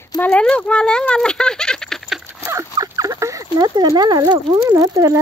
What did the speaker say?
มาแล้วลูกมาแล้วมาแล้ว หนูตื่นแล้วเหรอลูกหนูตื่นแล้ว